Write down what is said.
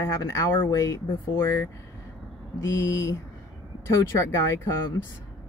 I have an hour wait before the tow truck guy comes.